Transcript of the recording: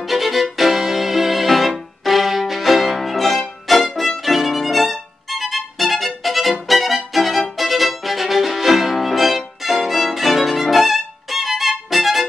(no speech)